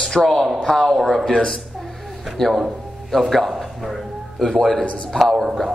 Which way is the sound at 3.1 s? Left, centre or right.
Centre.